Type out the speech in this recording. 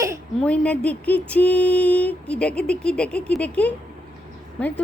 ময়না দেখেছি। কি দেখে দেখি দেখে কি দেখে মানে।